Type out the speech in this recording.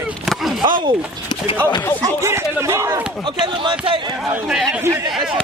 Oh! Oh, okay, Lamont. Okay, Lamonte.